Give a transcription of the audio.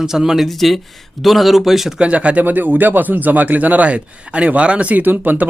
सन्मान निधीचे 2000 रुपये शेतकऱ्यांच्या खात्यामध्ये उद्यापासून जमा केले जाणार आहेत आणि वाराणसी इथून पंतप्रधान.